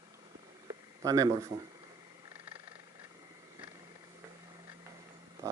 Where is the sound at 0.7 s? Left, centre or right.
Centre.